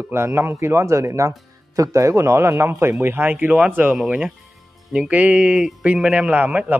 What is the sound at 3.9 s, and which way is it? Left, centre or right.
A man's voice, centre.